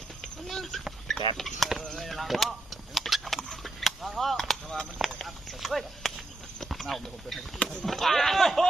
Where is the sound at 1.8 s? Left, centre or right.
Centre.